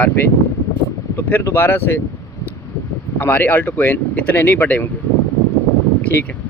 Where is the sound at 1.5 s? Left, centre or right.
Left.